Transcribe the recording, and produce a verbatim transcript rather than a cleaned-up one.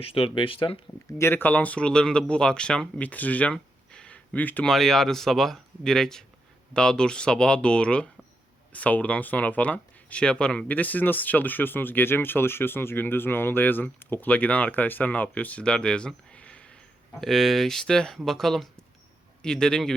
üç, dört, beşten. Geri kalan sorularını da bu akşam bitireceğim. Büyük ihtimalle yarın sabah direkt, daha doğrusu sabaha doğru sahurdan sonra falan şey yaparım. Bir de siz nasıl çalışıyorsunuz? Gece mi çalışıyorsunuz, gündüz mü? Onu da yazın. Okula giden arkadaşlar ne yapıyor? Sizler de yazın. Ee, işte bakalım. Dediğim gibi.